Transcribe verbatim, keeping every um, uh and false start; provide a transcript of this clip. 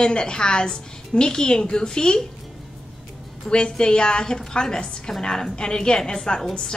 That has Mickey and Goofy with the uh, hippopotamus coming at him. And again, it's that old style.